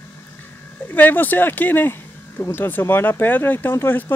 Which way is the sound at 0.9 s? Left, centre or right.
Left.